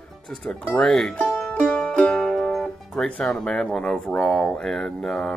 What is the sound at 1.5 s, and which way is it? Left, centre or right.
Music, centre.